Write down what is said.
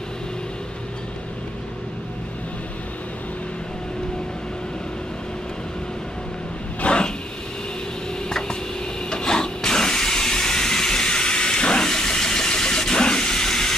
(no speech)